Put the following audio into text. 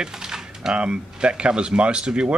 That covers most of your work.